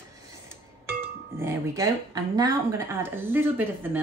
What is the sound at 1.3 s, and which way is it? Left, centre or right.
Speech, centre.